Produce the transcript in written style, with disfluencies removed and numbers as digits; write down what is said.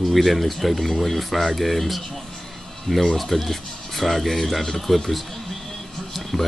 We didn't expect them to win the 5 games. No one expected 5 games out of the Clippers. But